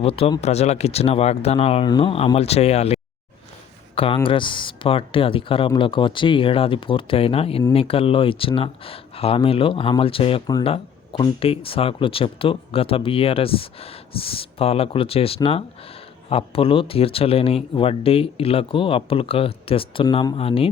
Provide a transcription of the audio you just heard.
ప్రభుత్వం ప్రజలకిచ్చిన వాగ్దానాలను అమలు చేయాలి. కాంగ్రెస్ పార్టీ అధికారంలోకి వచ్చి ఏడాది పూర్తి అయినా ఎన్నికల్లో ఇచ్చిన హామీలు అమలు చేయకుండా కుంటి సాకులు చెబుతూ గత బీఆర్ఎస్ పాలకులు చేసిన అప్పులు తీర్చలేని వడ్డీలకు అప్పులు తెస్తున్నాం అని.